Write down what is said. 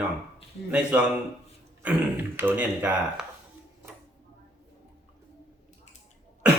น้อง ในส่วนตัวเน้นก็